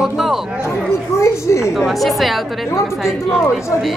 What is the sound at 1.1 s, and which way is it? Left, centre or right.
Speech, left.